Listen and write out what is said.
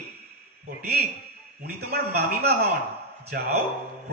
ফটিক, উনি তোমার মামিমা হন, যাও।